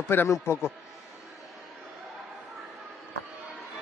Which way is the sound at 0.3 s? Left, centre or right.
Left.